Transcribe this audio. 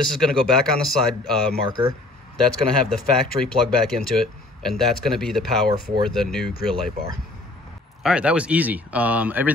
This is gonna go back on the side marker. That's gonna have the factory plug back into it, and that's gonna be the power for the new grill light bar. All right, that was easy.